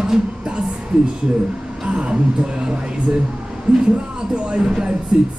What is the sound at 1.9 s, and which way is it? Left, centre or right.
Speech, right.